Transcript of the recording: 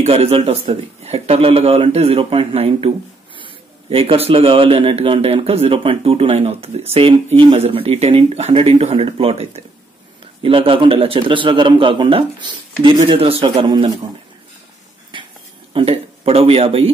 మీకు ఆ రిజల్ట్ వస్తుంది. హెక్టార్లలో కావాలంటే 0.92, ఏకర్స్లో కావాలి అన్నట్టుగా ఉంటే కనుక 0.229 అవుతుంది. సేమ్ ఈ మెజర్మెంట్ ఈ 10 into 100 into 100 plot అయితే. ఇలా కాకుండా ఇలా చతురస్రాకారం కాకుండా దీర్ఘ చతురస్రాకారం ఉందనుకోండి, అంటే పొడవు 50,